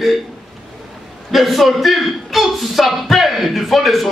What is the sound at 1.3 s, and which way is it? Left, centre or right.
Speech, centre.